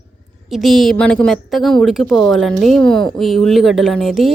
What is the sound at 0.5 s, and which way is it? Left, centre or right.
A woman's voice, centre.